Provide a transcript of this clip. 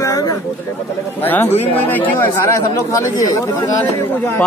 हाँ? सुई मुई में क्यों है, खाना है सब लोग खा लीजिए।